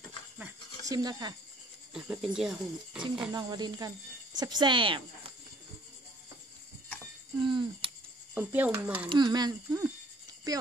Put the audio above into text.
มาชิมแล้วค่ะ อ่ะมันเป็นเยื่อหุ้ม ชิมกับน้องวรินกันแซ่บๆ อมเปรี้ยวอมหวาน แม่นเปรี้ยว